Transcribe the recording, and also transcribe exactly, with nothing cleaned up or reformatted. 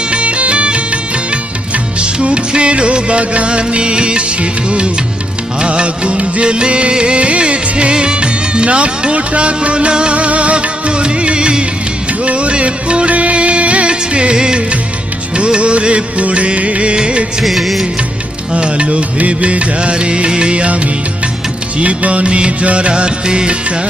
সুখের বাগানে সে তো আগুন জ্বেলেছে, না ফোটা গোলাপ কলি ঝরে পড়েছে, ঝরে পড়েছে। আলো ভেবে যারে আমি জীবনে জড়াতে চাই।